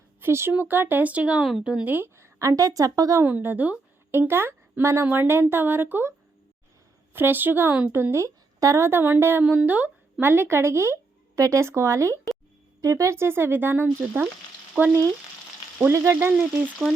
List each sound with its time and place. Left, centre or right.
0.2 s speech: right
2.1 s a woman's voice: right
3.2 s a woman's voice: right
15.9 s frying: right
16.3 s frying: centre
16.6 s speech: right